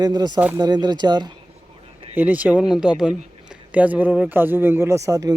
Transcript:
Narendra 7, Narendra 4, NH 7 म्हणतो आपण. त्याचबरोबर काजू वेंगुर्ला 7.